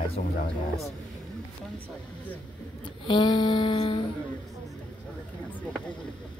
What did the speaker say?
Zoom down, yes.